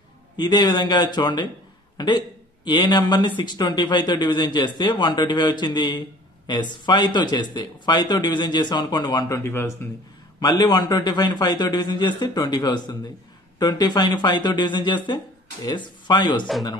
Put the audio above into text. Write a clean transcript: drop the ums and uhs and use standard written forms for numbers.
ఇదే విధంగా చూడండి, అంటే ఏ నెంబర్ని 625తో డివిజన్ చేస్తే 125 వచ్చింది. ఎస్, 5తో చేస్తే, 5తో డివిజన్ చేసాం అనుకోండి 125 వస్తుంది. మళ్ళీ 125ని 5తో డివిజన్ చేస్తే 25 వస్తుంది. 25ని 5తో డివిజన్ చేస్తే ఎస్ 5 వస్తుంది అనమాట.